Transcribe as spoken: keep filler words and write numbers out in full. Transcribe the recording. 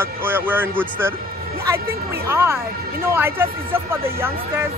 We're in good stead? Yeah, I think we are. You know, I just, it's just for the youngsters.